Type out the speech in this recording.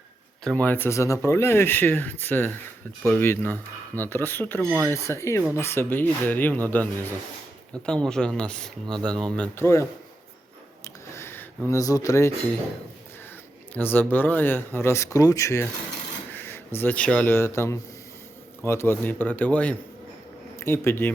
Тримається за направляючі, це відповідно на тросу тримається, і воно себе їде рівно донизу. А там уже у нас на даний момент троє. Внизу третій забирає, розкручує, зачалює там отводні противаги і підіймає.